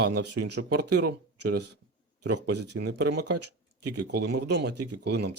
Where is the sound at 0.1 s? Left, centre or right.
Right.